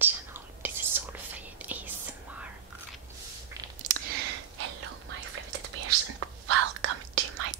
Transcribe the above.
Channel. This is Solfrid ASMR. Hello my fluffy teddy bears and welcome to my